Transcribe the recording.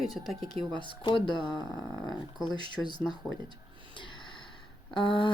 Так як і у вас код, коли щось знаходять.